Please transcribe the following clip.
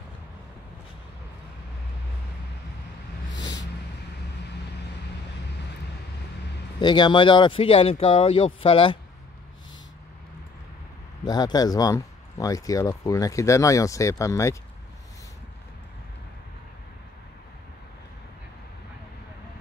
Igen, majd arra figyelnünk a jobb fele. De hát ez van, majd kialakul neki, de nagyon szépen megy.